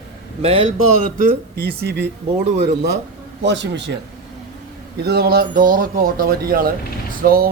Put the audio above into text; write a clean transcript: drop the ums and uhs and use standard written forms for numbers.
മേൽഭാഗത്ത് PCB board വരുന്ന washing machine. ഇത് നമ്മളെ ഡോറൊക്കെ ഓട്ടോമാറ്റിക്കാണ്. സ്ലോ.